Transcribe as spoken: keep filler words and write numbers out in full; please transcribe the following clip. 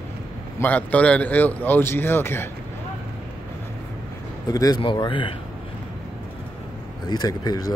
Might have to throw that in the, L, the O G Hellcat. Look at this mo right here. You take a picture.